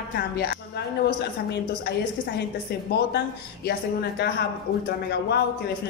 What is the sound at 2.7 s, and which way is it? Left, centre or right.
A woman's voice, left.